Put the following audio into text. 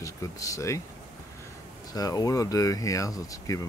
Is good to see. So what I'll do here is let's give them